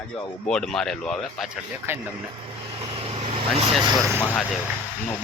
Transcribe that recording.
જો આવું બોર્ડ મારેલું આવે, પાછળ દેખાય ને તમને, હંસેશ્વર મહાદેવ નું.